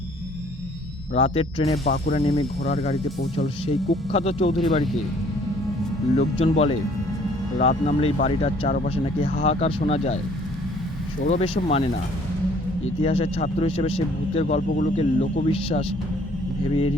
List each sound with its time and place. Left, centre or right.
1.1 s a man's voice: left
6.1 s a man's voice: left
11.3 s a man's voice: left
13.0 s a man's voice: left